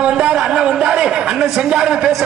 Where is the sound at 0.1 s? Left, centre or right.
Centre.